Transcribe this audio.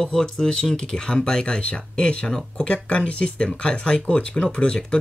報通信機器販売会社 A 社の顧客管理システム再構築のプロジェクト。